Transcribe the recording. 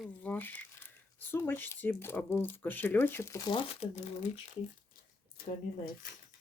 В ваш сумочці або в кошельочок покласти невеличкий камінець.